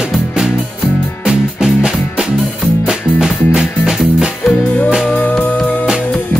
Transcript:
(no speech)